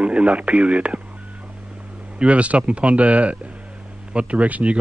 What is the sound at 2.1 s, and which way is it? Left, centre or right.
Speech, right.